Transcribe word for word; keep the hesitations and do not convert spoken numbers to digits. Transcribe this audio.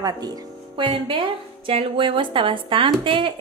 Batir. Pueden ver, ya el huevo está bastante.